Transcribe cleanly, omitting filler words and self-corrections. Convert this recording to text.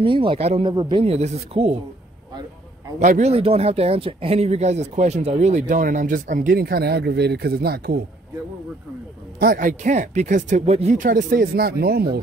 I mean? Like, I don't never been here. This is cool. I really don't have to answer any of you guys' questions. I really don't, and I'm getting kind of aggravated because it's not cool. Get where we're coming from. I can't, because to what you try to say is not normal.